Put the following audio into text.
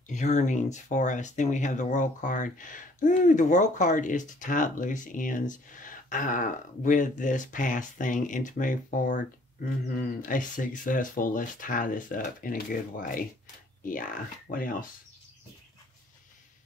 Yearnings for us. Then we have the World card. Ooh, the World card is to tie up loose ends with this past thing and to move forward. A successful, let's tie this up in a good way. Yeah. What else?